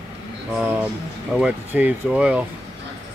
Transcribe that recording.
I went to change the oil.